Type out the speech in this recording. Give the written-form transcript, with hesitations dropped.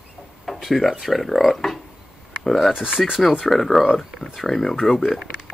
to that threaded rod. Look at that, that's a 6mm threaded rod and a 3mm drill bit.